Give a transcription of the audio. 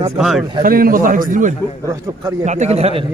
خليني نوضح لك سيدي الوالي. رحت القرية. نعطيك الحقيقة.